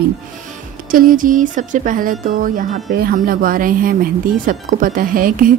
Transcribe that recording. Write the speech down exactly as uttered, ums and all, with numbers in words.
चलिए जी, सबसे पहले तो यहाँ पे हम लगवा रहे हैं मेहंदी। सबको पता है कि।